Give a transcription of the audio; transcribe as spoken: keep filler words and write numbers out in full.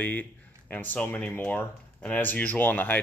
And so many more. And as usual on the high